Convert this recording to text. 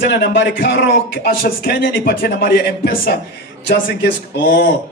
Tena nambari Carol Ashes Kenya, nipatie nambari ya M-Pesa just in case. Oh.